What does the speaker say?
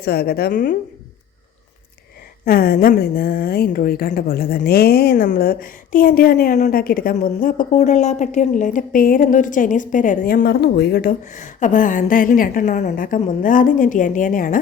സ്വാഗതം. നമ്മളിന്ന് ഇൻട്രോയിൽ കണ്ട പോലെ തന്നെ നമ്മൾ ടിയാൻ ടിയാനെയാണ് ഉണ്ടാക്കിയെടുക്കാൻ പോകുന്നത്. അപ്പോൾ കൂടുള്ള പട്ടിയുണ്ടല്ലോ, അതിന്റെ പേരെന്തോ ഒരു ചൈനീസ് പേരായിരുന്നു, ഞാൻ മറന്നുപോയി കേട്ടോ. അപ്പോൾ എന്തായാലും രണ്ടെണ്ണമാണ് ഉണ്ടാക്കാൻ പോകുന്നത്. ആദ്യം ഞാൻ ടിയാൻ ടിയാനെയാണ്.